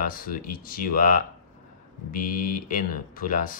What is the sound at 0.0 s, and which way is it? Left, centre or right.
Speech, left.